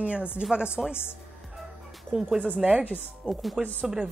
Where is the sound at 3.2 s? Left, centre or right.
Centre.